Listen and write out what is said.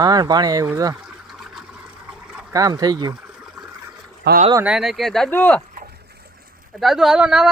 હા, પાણી આવ્યું તો કામ થઈ ગયું. હા, હાલો નાય નાય કે દાદુ, દાદુ હાલો નાવા.